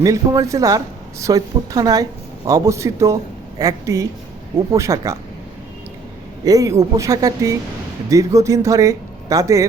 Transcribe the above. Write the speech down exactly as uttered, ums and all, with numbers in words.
নীলফামারী জেলার সৈয়দপুর থানায় অবস্থিত একটি উপশাখা। এই উপশাখাটি দীর্ঘদিন ধরে তাদের।